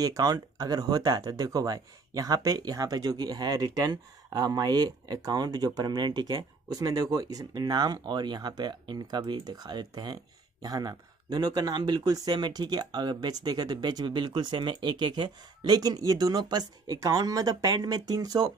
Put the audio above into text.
Account अगर होता तो देखो भाई यहाँ पे जो कि है return my account जो परमानेंट है उसमें देखो इस नाम और यहाँ पे इनका भी दिखा देते हैं, यहाँ नाम दोनों का नाम बिल्कुल सेम है, ठीक है। अगर बैच देखें तो बैच भी बिल्कुल सेम है, एक एक है, लेकिन ये दोनों पास अकाउंट में तो पैंट में 300।